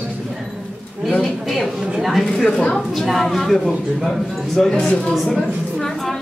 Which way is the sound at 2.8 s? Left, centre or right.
Centre.